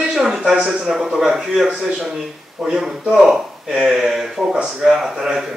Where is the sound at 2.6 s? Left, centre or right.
Centre.